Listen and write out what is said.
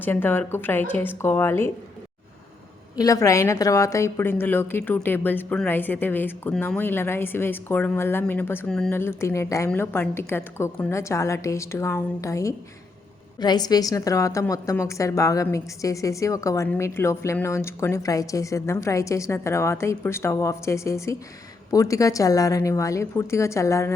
వచ్చేంత వరకు ఫ్రై చేసుకోవాలి. ఇలా ఫ్రై అయిన తర్వాత ఇప్పుడు ఇందులోకి 2 table spoon rice అయితే వేసుకుందాము. ఇలా రైస్ వేసుకోవడం వల్ల మినపసున్నుండలు తినే టైంలో పంటికి అతుక్కోకుండా చాలా టేస్ట్గా ఉంటాయి. రైస్ వేసిన తర్వాత మొత్తం ఒకసారి బాగా మిక్స్ చేసేసి ఒక 1 మినిట్లో ఫ్లేమ్లో ఉంచుకొని ఫ్రై చేసేద్దాం. ఫ్రై చేసిన తర్వాత ఇప్పుడు స్టవ్ ఆఫ్ చేసేసి పూర్తిగా చల్లారనివ్వాలి. పూర్తిగా చల్లారిన